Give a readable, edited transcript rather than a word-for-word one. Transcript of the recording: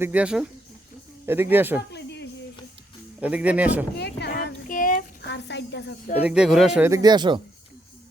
এদিক দিয়ে আসো, এদিক দিয়ে আসো, এদিক দিয়ে নিয়ে আসো, এদিক দিয়ে ঘুরে আসো, এদিক দিয়ে আসো।